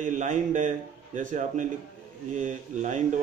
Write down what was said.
ये लाइंड है, जैसे आपने ये लाइंड।